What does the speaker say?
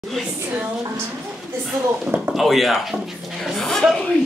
Sound this little. Oh yeah.